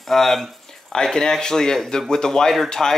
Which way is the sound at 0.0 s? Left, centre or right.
Centre.